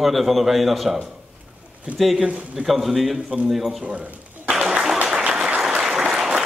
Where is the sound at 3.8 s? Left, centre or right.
Right.